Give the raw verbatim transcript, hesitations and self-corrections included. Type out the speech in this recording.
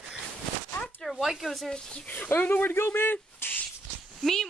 After White goes there, I don't know where to go, man. Me.